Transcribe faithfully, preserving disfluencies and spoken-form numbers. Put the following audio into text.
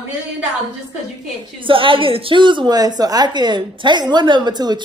Million dollars just because you can't choose. So I get to choose one, so I can take one of them to a